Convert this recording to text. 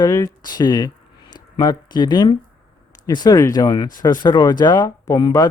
치 막기림 이설존 스스로자 본받.